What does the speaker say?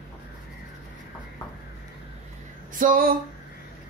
So,